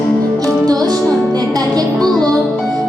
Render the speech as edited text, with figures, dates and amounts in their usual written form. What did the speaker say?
І точно не так, як було.